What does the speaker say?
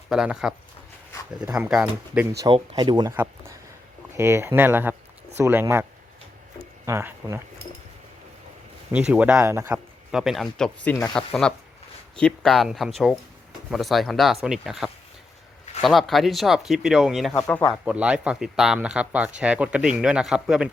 ไปแล้วนะครับ เดี๋ยวจะทำการดึงโช้คให้ดูนะครับ โอเค แน่นแล้วครับ สู้แรงมาก ดูนะ นี่ถือว่าได้แล้วนะครับ ก็เป็นอันจบสิ้นนะครับสำหรับคลิปการทำโช้คมอเตอร์ไซค์ Honda Sonic นะครับสำหรับใครที่ชอบคลิปวิดีโออย่างนี้นะครับ ก็ฝากกดไลค์ฝากติดตามนะครับ ฝากแชร์กดกระดิ่งด้วยนะครับ เพื่อเป็น